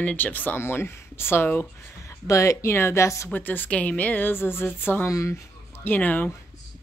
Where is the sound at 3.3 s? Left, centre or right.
Left.